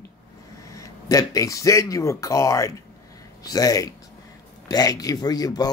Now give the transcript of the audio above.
That they send you a card saying, thank you for your vote.